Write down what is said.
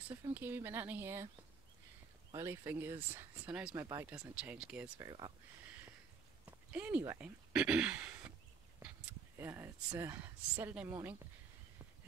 So from Kiwi Banana here, oily fingers. Sometimes my bike doesn't change gears very well. Anyway, yeah, it's a Saturday morning.